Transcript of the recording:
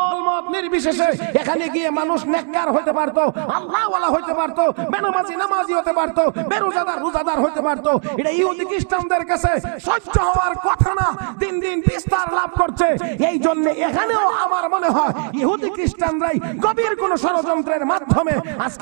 মত নির্বিশেষে এখানে গিয়ে মানুষ নেককার হতে পারতো, আল্লাহওয়ালা হতে পারতো, বেনামাজি নামাজি হতে পারতো, বেরোজাদার রোজাদার হতে পারতো। এটা ইহুদি খ্রিস্টানদের কাছে সহ্য হওয়ার কথা না, দিন দিন বিস্তার লাভ করছে। এই জন্য এখানেও আমার মনে হয় ইহুদি খ্রিস্টানরাই গভীর কোন ষড়যন্ত্রের মাধ্যমে আজকে।